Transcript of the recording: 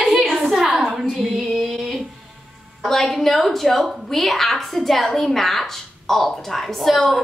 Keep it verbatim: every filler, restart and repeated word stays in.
He has found me. Like, no joke, we accidentally match all the time. So